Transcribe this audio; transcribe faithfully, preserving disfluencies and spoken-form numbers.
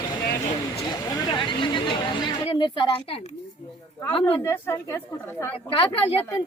మీరు సార్ అంటే కాపురాలు చేస్తే.